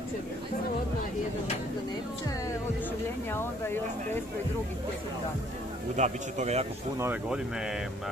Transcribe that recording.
Prvo odmah jedan za Nepce, oduševljenje, a onda još bezbroj drugih tijekom dana. Da, bit će toga jako puno ove godine.